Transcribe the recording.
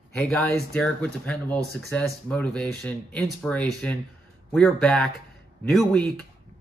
Hey guys, Derek with Dependable Success, Motivation, Inspiration. We are back. New week.